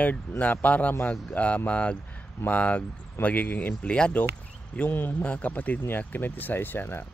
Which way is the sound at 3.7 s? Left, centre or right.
Centre.